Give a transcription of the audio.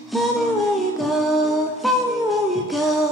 Anywhere you go, anywhere you go.